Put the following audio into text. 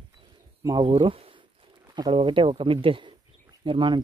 మా ఊరు. అక్కడ ఒకటే ఒక మిద్దె నిర్మాణం.